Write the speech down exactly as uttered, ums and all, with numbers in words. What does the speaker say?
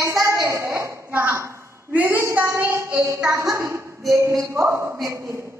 ऐसा देश है जहाँ विविधता में एकता हमें देखने को मिलती है।